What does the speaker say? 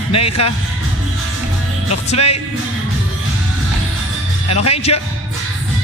9. Nog 2. En nog eentje.